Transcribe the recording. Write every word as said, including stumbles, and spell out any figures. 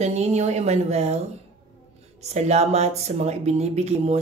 Niño Emmanuel, salamat sa mga ibinibigay mo.